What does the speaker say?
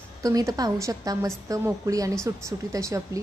तुम्ही इथं पाहू शकता मस्त मोकळी आणि सुटसुटीत अशी आपली.